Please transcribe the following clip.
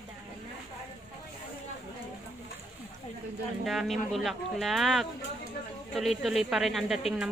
Ang daming bulaklak. Tuloy-tuloy pa rin ang dating ng